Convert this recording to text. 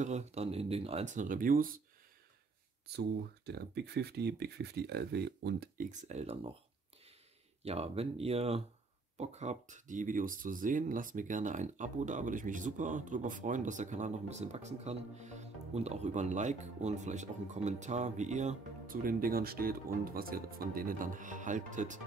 Dann in den einzelnen Reviews zu der Big 50, Big 50 LW und XL dann noch. Ja, wenn ihr Bock habt, die Videos zu sehen, lasst mir gerne ein Abo da, würde ich mich super drüber freuen, dass der Kanal noch ein bisschen wachsen kann. Und auch über ein Like und vielleicht auch einen Kommentar, wie ihr zu den Dingern steht und was ihr von denen dann haltet.